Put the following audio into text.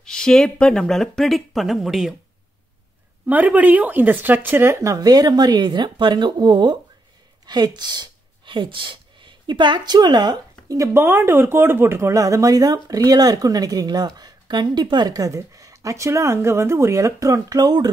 ஷேப்பை நம்மளால் ப்ரிடிக்ட் பண்ண முடியும். மறுபடியும் இந்த ஸ்ட்ரக்சரை நான் வேறு மாதிரி எழுதுறேன் பாருங்கள். O H H. இப்போ ஆக்சுவலாக இங்கே பாண்ட் ஒரு கோடு போட்டிருக்கோம்ல, அதை மாதிரி தான் ரியலாக இருக்கும்னு நினைக்கிறீங்களா? கண்டிப்பாக இருக்காது. ஆக்சுவலாக அங்கே வந்து ஒரு எலக்ட்ரான் க்ளவுட்.